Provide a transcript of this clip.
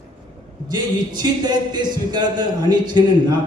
जे इच्छित आहे ते स्वीकारतं, अनिच्छेने ना.